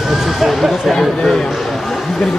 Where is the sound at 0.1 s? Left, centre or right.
Centre.